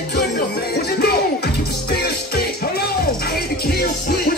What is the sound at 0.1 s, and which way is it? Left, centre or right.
Music, left.